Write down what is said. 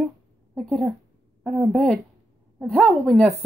I get her out of her bed. And that will be necessary.